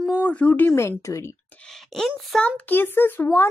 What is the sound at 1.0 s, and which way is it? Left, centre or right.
Speech, left.